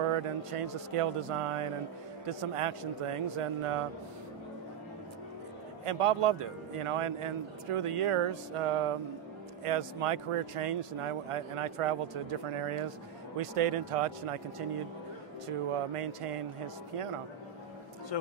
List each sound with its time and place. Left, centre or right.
0.0 s speech: right
5.9 s speech: right
15.4 s speech: right
18.1 s a man's voice: left